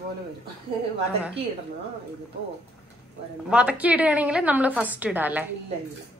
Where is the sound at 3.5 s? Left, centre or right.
Centre.